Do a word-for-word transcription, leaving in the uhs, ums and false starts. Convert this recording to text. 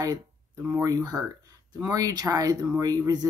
The more you hurt. The more you try, the more you resist.